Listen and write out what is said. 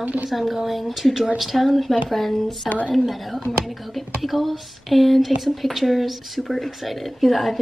Because I'm going to Georgetown with my friends Ella and Meadow, and we're gonna go get bagels and take some pictures. Super excited because I've